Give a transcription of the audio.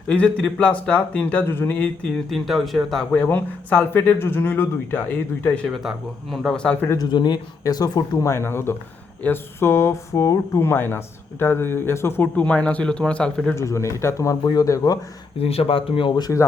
এই যে 3 প্লাসটা তিনটা যোজনী, এই তিনটা হিসেবে থাকবো এবং সালফেটের যোজনী হলো দুইটা, এই দুইটা হিসেবে থাকবো। মনে রাখবো, সালফেটের যোজনী SO4 2- হতো, SO4 2-, এটা SO4 2- হইলো তোমার সালফেটের যোজনী। এটা তোমার বইও দেখো এই জিনিসটা বা তুমি অবশ্যই।